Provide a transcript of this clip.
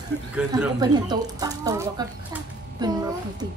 Aku pengen tuh tak tahu ben mlebu.